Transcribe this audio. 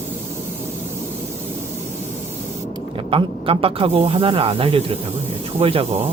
깜빡하고 하나를 안 알려드렸다고요. 초벌 작업.